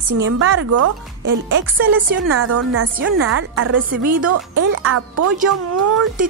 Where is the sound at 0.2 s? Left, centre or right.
Right.